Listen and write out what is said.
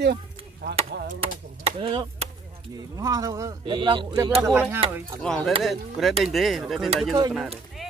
Đây, đây, đây, đinh đi, đây, đinh là dân na.